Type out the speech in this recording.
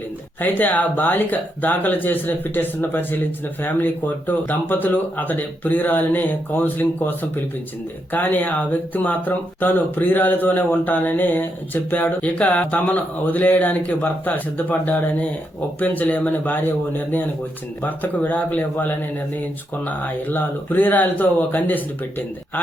అయితే ఆ బాలిక దాఖలు చేసిన పిటిషన్ పరిశీలించిన ఫ్యామిలీ కోర్టు దంపతులు అతడి ప్రియురాలిని కౌన్సిలింగ్ కోసం పిలిపించింది. కానీ ఆ వ్యక్తి మాత్రం తను ప్రియురాలితోనే ఉంటానని చెప్పాడు. ఇక తమను వదిలేయడానికి భర్త సిద్ధపడ్డాడని ఒప్పించలేమని భార్య ఓ నిర్ణయానికి వచ్చింది. భర్తకు విడాకులు ఇవ్వాలని నిర్ణయించుకున్న ఆ ఇల్లాలు ప్రియురాలితో ఓ కండిషన్ పెట్టింది.